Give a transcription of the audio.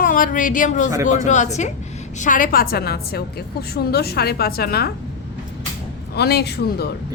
আমার রেডিয়াম রোজ গোল্ডও আছে, 5.5 আনা আছে। ওকে, খুব সুন্দর 5.5 আনা, অনেক সুন্দর।